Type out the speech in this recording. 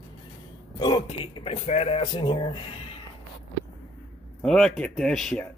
Okay, get my fat ass in here. Look at this shit.